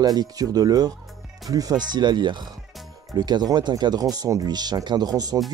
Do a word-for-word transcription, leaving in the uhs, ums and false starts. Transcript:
La lecture de l'heure plus facile à lire. Le cadran est un cadran sandwich. Un cadran sandwich.